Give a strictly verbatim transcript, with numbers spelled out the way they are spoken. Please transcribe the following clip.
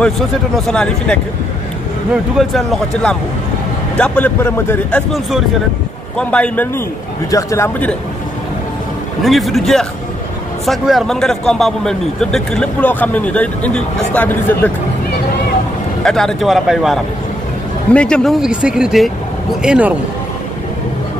Mooy société nationale yi fi nekk ñooy dugal seen loxo ci làmb, jàppale promoteurs yi, sponsorisé leen. Combat yi mel nii du jeex ci làmb ji de, ñu ngi fi du jeex. Chaque weer mën nga def combat bu mel nii te dëkk lépp loo xam ne nii day indi stabiliser dëkk, état da ci war a bay waaram. Mais jam dama fi gis sécurité bu énorme.